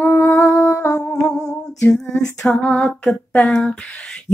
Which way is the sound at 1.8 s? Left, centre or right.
Centre.